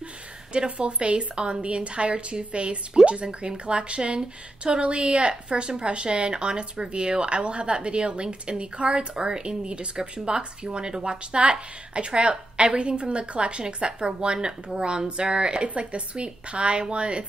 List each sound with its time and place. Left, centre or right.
0.7 s a woman's voice: right
15.7 s speech: right